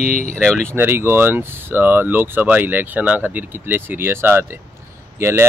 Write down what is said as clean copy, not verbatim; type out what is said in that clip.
Revolutionary Goans Lok Sabha इलेक्शना खातीर कितले serious आहा ते. गेल्या.